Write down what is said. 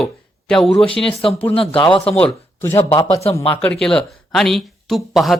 त्या उर्वशीने संपूर्ण गावासमोर तुझ्या बापाचं माकड केलं आणि तू पाहत.